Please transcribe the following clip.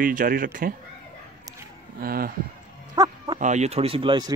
जारी रखें। ये थोड़ी सी ग्लाइसरीन।